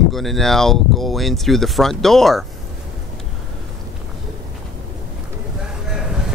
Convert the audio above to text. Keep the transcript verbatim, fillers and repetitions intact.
I'm going to now go in through the front door.